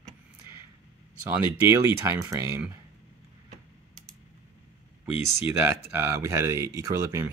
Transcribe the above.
So on the daily time frame, we see that we had an equilibrium.